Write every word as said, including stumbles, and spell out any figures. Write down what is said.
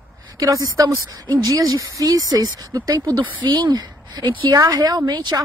Que nós estamos em dias difíceis, no tempo do fim, em que há realmente a